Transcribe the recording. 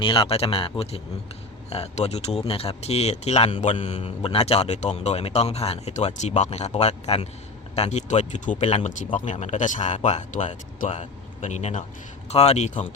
นี้เราก็จะมาพูดถึง ตัว YouTube นะครับที่รันบนหน้าจอโดยตรง โดยไม่ต้องผ่านไอตัว Gbox นะครับ เพราะว่าการที่ตัว YouTube เป็นรันบน Gbox เนี่ยมันก็จะช้ากว่าตัวนี้แน่นอน ข้อดีของ